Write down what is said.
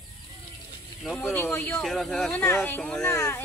No, pero digo yo, quiero hacer las cosas como debe.